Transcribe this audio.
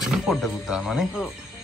පොඩ්ඩකුත් දානවා නේ. ඔව්.